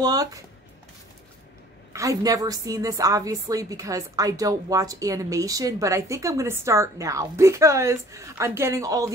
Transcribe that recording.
Look, I've never seen this, obviously, because I don't watch animation, but I think I'm going to start now because I'm getting all